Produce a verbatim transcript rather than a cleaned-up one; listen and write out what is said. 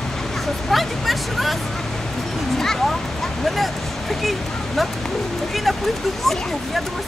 Що, справді перший раз? Ну, так. У мене такий, на- такий наплив думок був, я думаю,